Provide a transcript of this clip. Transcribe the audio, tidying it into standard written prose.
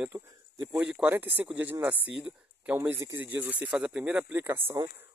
Depois de 45 dias de nascido, que é um mês e 15 dias, você faz a primeira aplicação.